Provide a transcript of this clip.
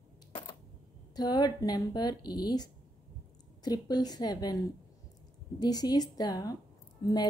Third number is 777. This is the